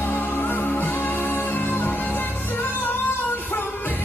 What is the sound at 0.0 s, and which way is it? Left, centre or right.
Music, left.